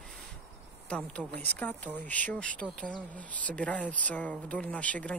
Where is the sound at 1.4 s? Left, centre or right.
Left.